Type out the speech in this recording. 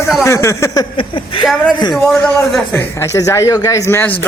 Camera দিতে বড় দালাল আছে। আচ্ছা যাই হোক গাইস, ম্যাচ।